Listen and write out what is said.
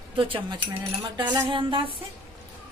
2 चम्मच मैंने नमक डाला है अंदाज से।